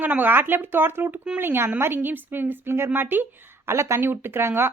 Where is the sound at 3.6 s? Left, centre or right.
Right.